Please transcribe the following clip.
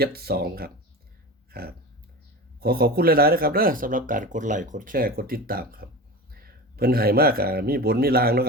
72 ครับ ครับ ขอขอบคุณหลายๆนะครับเด้อสำหรับการกดไลค์กดแชร์กดติดตามครับ เพิ่นให้มากมีบนมีลางเนาะ